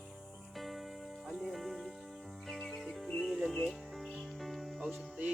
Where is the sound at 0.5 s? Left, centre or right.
Centre.